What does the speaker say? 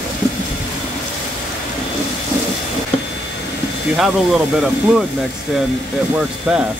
If you have a little bit of fluid mixed in, it works best.